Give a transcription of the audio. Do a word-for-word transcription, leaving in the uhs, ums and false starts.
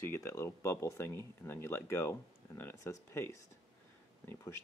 So you get that little bubble thingy, and then you let go, and then it says paste. And you push